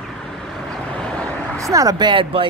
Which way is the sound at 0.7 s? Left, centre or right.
Centre.